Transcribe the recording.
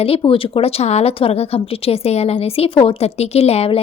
పూజ కూడా చాలా త్వరగా కంప్లీట్ చేసేయాలనేసి 4:30కి లేవలేక.